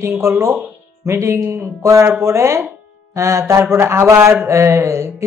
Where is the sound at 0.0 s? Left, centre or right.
Right.